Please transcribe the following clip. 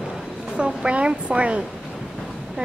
So fancy.